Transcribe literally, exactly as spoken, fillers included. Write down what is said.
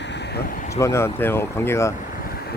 어? 주방장한테 뭐 관계가.